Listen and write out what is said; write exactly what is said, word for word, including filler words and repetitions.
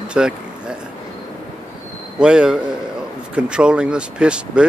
Uh, way of, of controlling this pest bird.